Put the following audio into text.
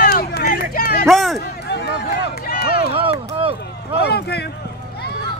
Run! Ho, ho, ho, ho. Hold on, Cam.